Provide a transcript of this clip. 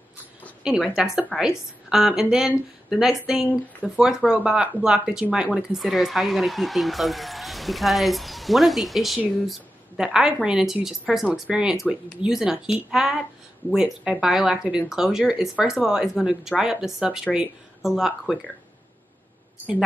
Anyway, that's the price. And then the next thing, the fourth roadblock that you might want to consider is how you're going to heat the enclosure. Because one of the issues that I've ran into, just personal experience with using a heat pad with a bioactive enclosure, is first of all, it's going to dry up the substrate a lot quicker. And